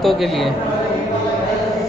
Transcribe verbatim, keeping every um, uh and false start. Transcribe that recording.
के लिए।